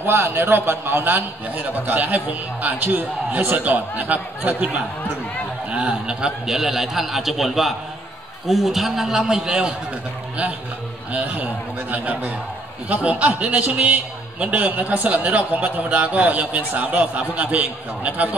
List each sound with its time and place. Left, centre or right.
0.0 s a man's voice: right
5.7 s a man's voice: centre
11.1 s a man's voice: right